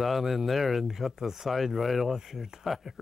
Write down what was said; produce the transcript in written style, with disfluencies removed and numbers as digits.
Down in there and cut the side right off your tire.